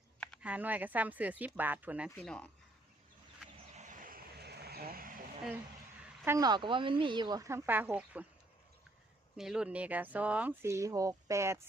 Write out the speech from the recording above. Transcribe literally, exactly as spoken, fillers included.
หาหน่วยก็ซ้ำซื้อสิบบาทผุนนั้นพี่น้อง เออ ทางนอกก็ว่ามันมีอยู่บ่ทางปลาหกพุ่น นี่รุ่นนี้ก็สองสี่หกแปด